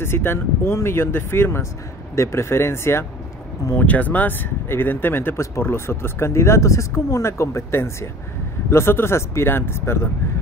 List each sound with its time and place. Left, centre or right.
0.0 s speech: left
3.8 s speech: left